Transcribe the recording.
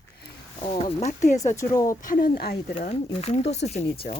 마트에서 주로 파는 아이들은 요 정도 수준이죠.